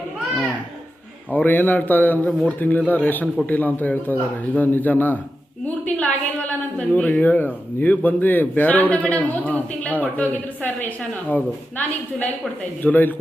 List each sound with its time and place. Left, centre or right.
1.3 s speech: left
5.6 s a sound: left
7.1 s speech: left